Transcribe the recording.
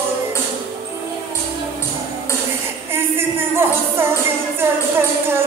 伊是对我所经这讲过。